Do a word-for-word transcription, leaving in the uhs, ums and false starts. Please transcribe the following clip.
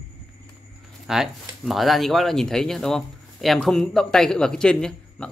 Đấy, mở ra như các bác đã nhìn thấy nhé, đúng không? Em không động tay vào cái trên nhé.